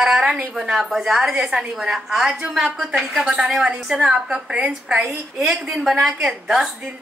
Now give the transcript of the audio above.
करारा नहीं बना, बाजार जैसा नहीं बना। आज जो मैं आपको तरीका बताने वाली हूँ ना, आपका फ्रेंच फ्राई एक दिन बना के 10 दिन।